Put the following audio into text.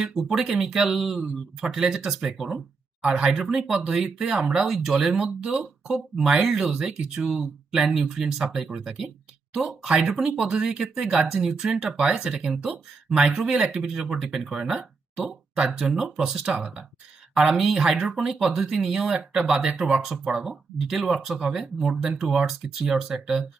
উপরে chemical ফার্টিলাইজারটা spray করুন। আর hydroponic পদ্ধতিতে আমরা ওই জলের মধ্যেও খুব মাইল্ড ডোজে কিছু plant nutrient supply করে থাকি। তো হাইড্রোপনিক পদ্ধতির ক্ষেত্রে গাছ যে নিউট্রিয়েন্টটা পায় সেটা কিন্তু মাইক্রোবিয়াল অ্যাক্টিভিটির উপর ডিপেন্ড করে না, তো তার জন্য প্রসেসটা আলাদা। আর আমি হাইড্রোপনিক পদ্ধতি নিয়েও একটা বাদে একটা ওয়ার্কশপ করাবো, ডিটেল ওয়ার্কশপ হবে, more than 2 hours কি 3 আওয়ার্স একটা।